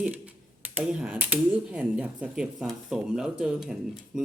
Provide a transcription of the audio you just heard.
ไปหาซื้อแผ่นอยากจะเก็บสะสมแล้วเจอแผ่นมือ